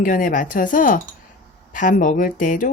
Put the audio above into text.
견에 맞춰서 밥 먹을 때.